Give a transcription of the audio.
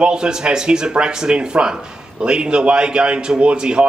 Walters has his Abraxas in front, leading the way going towards the high.